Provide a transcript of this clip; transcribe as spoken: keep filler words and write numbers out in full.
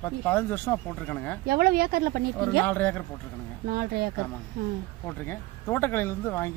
பத்து பதினஞ்சு வருஷமாக போட்டிருக்கணுங்க. எவ்வளவு ஏக்கரில் பண்ணியிருக்கீங்க? ஒரு நாலரை ஏக்கர் போட்டிருக்கணுங்க. நாலரை ஏக்கர். ஆமாங்க. ம். போட்டிருக்கேன். தோட்டக்கலையிலேருந்து வாங்கி.